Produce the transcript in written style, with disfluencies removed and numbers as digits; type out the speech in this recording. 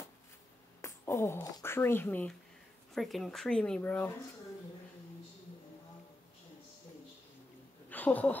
Oh, creamy. Freaking creamy, bro. Oh.